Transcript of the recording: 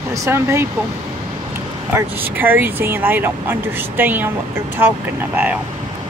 Some people are just crazy and they don't understand what they're talking about.